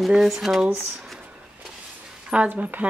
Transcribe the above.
This hides my